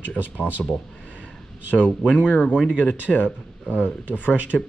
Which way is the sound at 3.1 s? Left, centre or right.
Left.